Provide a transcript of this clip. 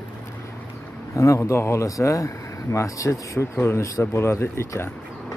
Ana xudo xolasa masjid shu ko'rinishda bo'ladi ekan.